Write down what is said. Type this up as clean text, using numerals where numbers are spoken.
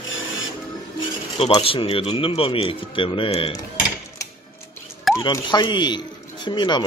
또 마침 이거 놓는 범위에 있기 때문에 이런 타이 틈이나 뭐.